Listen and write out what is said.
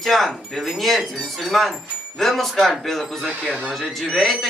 Тяни, били німці, мусульмани, бив москаль, били козаки, ну а жид живий.